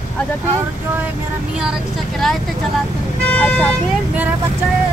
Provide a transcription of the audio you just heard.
अच्छा, फिर? और जो है मेरा मियाँ रिक्शा किराए पे चलाते हैं। अच्छा, फिर? मेरा बच्चा है।